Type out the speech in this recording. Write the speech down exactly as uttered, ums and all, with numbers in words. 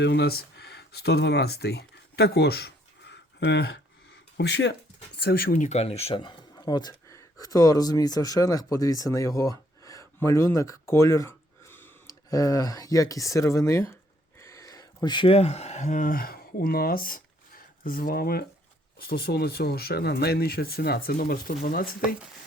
У нас сто дванадцятий. Також. Е, вообще, це вообще унікальний шен. От, хто розуміється в шенах, подивіться на його малюнок, колір, е, якість сировини. Вообще, е, у нас з вами стосовно цього шена найнижча ціна. Це номер сто дванадцять.